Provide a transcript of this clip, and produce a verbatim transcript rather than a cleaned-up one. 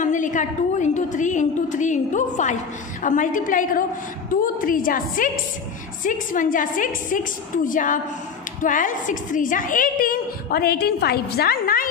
हमने लिखा two into three into three into five. अब मल्टीप्लाई करो, टू थ्री जा six, six one जा six, six to जा twelve, six three जा एटीन और एटीन फाइव जा नाइन।